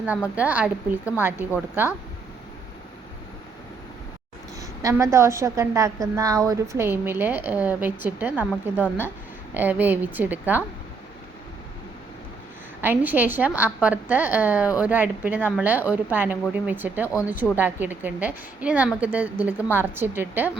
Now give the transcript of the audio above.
നമുക്ക് അടുപ്പിലേക്ക് മാറ്റി കൊടുക്കാം. നമ്മൾ ദോശയൊക്കെ ഉണ്ടാക്കുന്ന ആ ഒരു ഫ്ലെയിമിൽ വെച്ചിട്ട് നമുക്കിതൊന്ന് വേവിച്ചെടുക്കാം. അതിന് ശേഷം അപ്പുറത്ത് ഒരു അടുപ്പിൽ നമ്മൾ ഒരു പാനും കൂടി വെച്ചിട്ട് ഒന്ന് ചൂടാക്കി എടുക്കുന്നുണ്ട്. ഇനി നമുക്കിത് ഇതിലേക്ക് മറിച്ചിട്ടിട്ട്.